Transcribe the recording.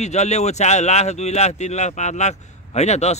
जसले ओछ्यायो लाख, 2 लाख, 3 लाख, 5 लाख होइन, 10।